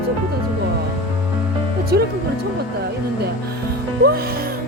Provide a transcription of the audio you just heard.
엄청 크다 저거. 나 저렇게 큰 거는 처음 봤다 이런데. 와.